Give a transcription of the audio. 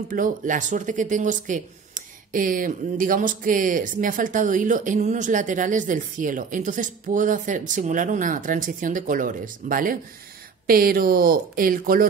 La suerte que tengo es que, digamos que me ha faltado hilo en unos laterales del cielo, entonces puedo simular una transición de colores, ¿vale? Pero el color